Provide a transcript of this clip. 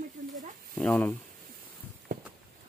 అవును.